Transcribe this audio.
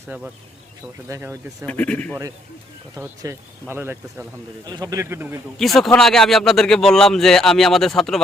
আবার সবার সাথে দেখা হইতেছে, অনেকদিন পরে কথা হচ্ছে, ভালো লাগতেছে আলহামদুলিল্লাহ। সব ডিলিট করে দেবো কিন্তু। কিছুক্ষণ আগে আমি আপনাদেরকে বললাম যে আমি আমাদের ছাত্র।